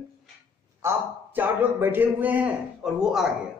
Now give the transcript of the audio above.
आप चार लोग बैठे हुए हैं और वो आ गया।